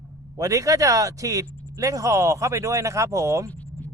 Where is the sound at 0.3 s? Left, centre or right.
Right.